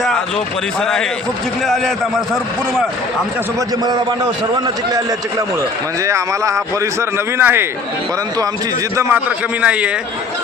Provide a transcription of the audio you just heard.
हा जो परिसर आहे, खूप चिखले आले आहेत आम्हाला सर, पूर्ण आमच्यासोबत जे मराठा बांधव सर्वांना चिखले आले आहेत चिखल्यामुळं. म्हणजे आम्हाला हा परिसर नवीन आहे, परंतु आमची जिद्द मात्र कमी नाही आहे.